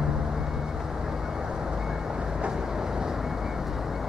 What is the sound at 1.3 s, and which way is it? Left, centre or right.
Vehicle, centre.